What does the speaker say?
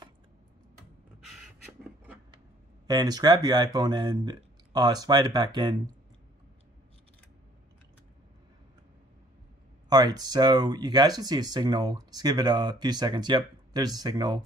And just grab your iPhone and slide it back in. Alright, so you guys can see a signal. Just give it a few seconds. Yep, there's a signal.